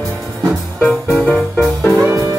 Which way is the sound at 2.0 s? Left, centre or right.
Right.